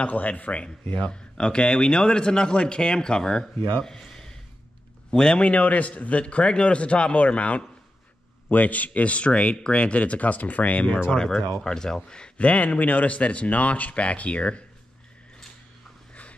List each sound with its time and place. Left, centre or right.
0.0 s speech: left
1.0 s a man's voice: left
3.8 s a sound: centre
5.1 s a man's voice: left
5.5 s speech: left
8.5 s speech: left
11.1 s a man's voice: centre
12.4 s speech: left